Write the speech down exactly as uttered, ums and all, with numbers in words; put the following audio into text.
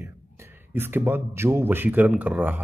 इसके बाद जो वशीकरण कर रहा।